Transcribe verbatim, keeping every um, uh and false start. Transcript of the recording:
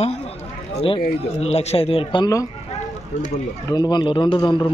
లక్ష ఐదు వేలు. పనులు రెండు పనులు. రెండు పనులు, రెండు రెండు.